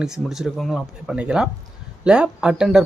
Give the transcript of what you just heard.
முடிச்சிருக்கவங்களும் apply பண்ணிக்கலாம். Lab attender.